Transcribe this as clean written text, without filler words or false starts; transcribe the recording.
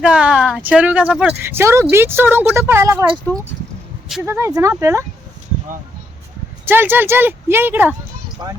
का शरू कसा पड, शरू बीच सोडून कुठं पळायला लागलायस तू? तिथं जायचं ना आपल्याला. चल चल चल, ये इकडं.